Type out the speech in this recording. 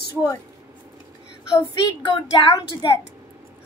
Sword. Her feet go down to death.